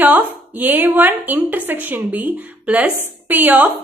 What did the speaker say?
Of A1 intersection B plus P of